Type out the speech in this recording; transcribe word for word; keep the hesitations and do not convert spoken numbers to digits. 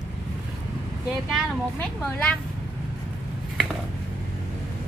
Chiều cao là một mét mười lăm.